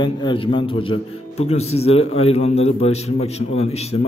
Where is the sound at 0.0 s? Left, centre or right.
Centre.